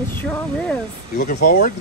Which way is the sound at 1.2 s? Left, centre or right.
Left.